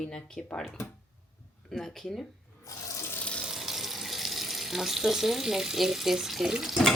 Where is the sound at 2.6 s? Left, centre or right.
Left.